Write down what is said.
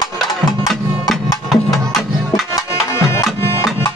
(no speech)